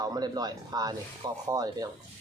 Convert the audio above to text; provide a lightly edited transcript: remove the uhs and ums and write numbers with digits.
ามาเรียบร้อยพานี่กอคอเลยพี่น้อง